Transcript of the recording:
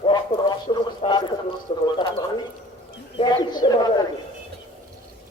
অর্থ নষ্ট করছে তার কাছে প্রশ্ন করে। তার মানে একই সাথে বাজারে গেছে।